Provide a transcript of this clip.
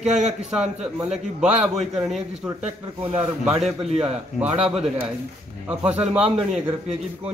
क्या है किसान मतलब कि बाया बोई करनी है जिस ट्रैक्टर को ना भाड़े पे लिया है, भाड़ा बद रहा है जी। अब फसल में आमदनी 1 रुपये की भी।